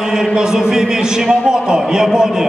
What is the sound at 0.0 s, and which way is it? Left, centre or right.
A man's voice, centre.